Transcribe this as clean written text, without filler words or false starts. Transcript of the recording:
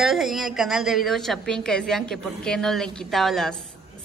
Ahí en el canal de Video Chapín que decían que por qué no le quitaba las